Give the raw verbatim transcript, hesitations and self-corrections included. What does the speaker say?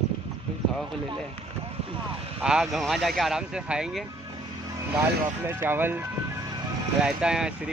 खावा को ले ले। हाँ, वहाँ जाके आराम से खाएंगे, दाल बाफले चावल रायता यहाँ श्री।